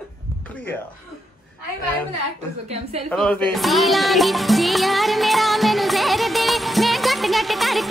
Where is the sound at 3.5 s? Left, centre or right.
Centre.